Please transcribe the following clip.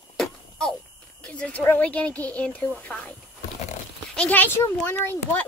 Oh, because it's really going to get into a fight. In case you're wondering what